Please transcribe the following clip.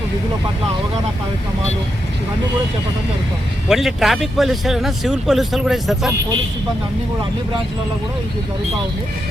విధుల పట్ల అవగాహన కార్యక్రమాలు ఇవన్నీ కూడా చేపట్టడం జరుగుతుంది. ఓన్లీ ట్రాఫిక్ పోలీసులైనా సివిల్ పోలీసులు కూడా ఇస్తారు సార్? పోలీస్ సిబ్బంది అన్ని కూడా అన్ని బ్రాంచ్లలో కూడా ఇది జరుగుతూ ఉంది.